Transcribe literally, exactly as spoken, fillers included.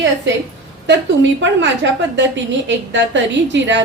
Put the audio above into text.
असेल तर तुम्ही पण माझ्या पद्धतीने एकदा तरी जिरा.